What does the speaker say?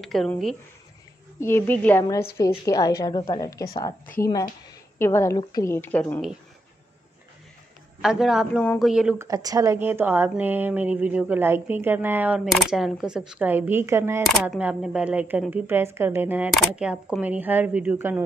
करूँगी। ये भी ग्लैमरस फेस के eye shadow palette के साथ ही मैं ये वाला लुक क्रिएट करूँगी। अगर आप लोगों को ये लुक अच्छा लगे तो आपने मेरी वीडियो को लाइक भी करना है और मेरे चैनल को सब्सक्राइब भी करना है। साथ में आपने बेल आइकन भी प्रेस कर लेना है ताकि आपको मेरी हर वीडियो का।